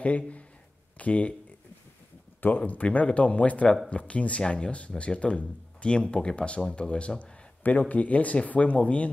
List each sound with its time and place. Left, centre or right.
0.9 s speech: left
2.4 s speech: left